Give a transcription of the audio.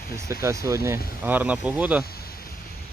Ось така сьогодні гарна погода.